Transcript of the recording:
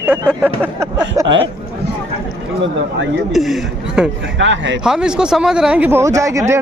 हम इसको समझ रहे हैं कि बहुत जाएगी।